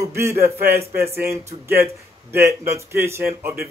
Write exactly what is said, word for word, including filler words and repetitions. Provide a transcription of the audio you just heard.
Be the first person to get the notification of the.